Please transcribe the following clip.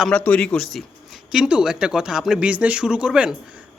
আমরা তৈরি করছি। কিন্তু একটা কথা, আপনি বিজনেস শুরু করবেন,